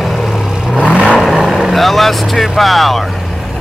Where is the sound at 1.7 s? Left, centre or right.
Centre.